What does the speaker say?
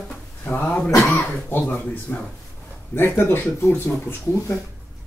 Hrabre momke, odvažne i smele. Ne htedoše Turcima pod skute.